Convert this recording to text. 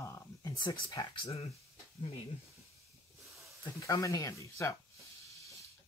In 6 packs, and I mean, they come in handy. So.